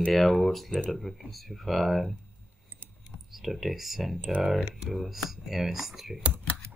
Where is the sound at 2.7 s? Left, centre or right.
Right.